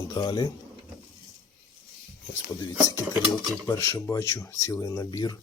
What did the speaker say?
Далі. Ось подивіться, які тарілки вперше бачу, цілий набір.